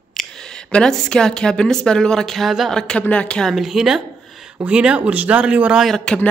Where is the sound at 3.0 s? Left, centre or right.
Left.